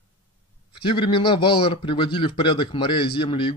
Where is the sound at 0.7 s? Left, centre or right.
Centre.